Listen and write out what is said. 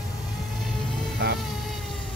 Stop.